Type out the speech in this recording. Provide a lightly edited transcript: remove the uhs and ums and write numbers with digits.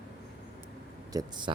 73